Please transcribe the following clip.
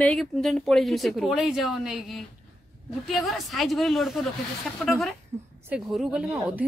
ନେଇକି ପଳେଇ ଯିବି ସେ ଘରକୁ। ପଳେଇ ଯାଅ ନେଇକି। ଗୋଟିଏ ଘରେ ସାଇଜ କରି ଲୋଡ କରି ରଖିଛି, ସେପଟ ଘରେ। ସେ ଘରକୁ ଗଲେ ଅଧିକ।